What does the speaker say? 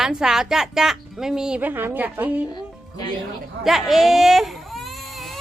านสาวจะจะไม่มีไปหาเมียไป จะเอ